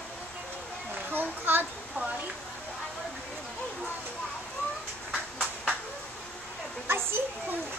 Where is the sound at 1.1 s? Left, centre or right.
Right.